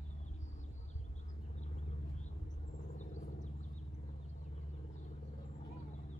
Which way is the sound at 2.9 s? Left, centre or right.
Left.